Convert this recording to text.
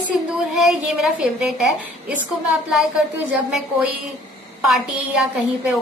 सिंदूर है, ये मेरा फेवरेट है। इसको मैं अप्लाई करती हूँ जब मैं कोई पार्टी या कहीं पे।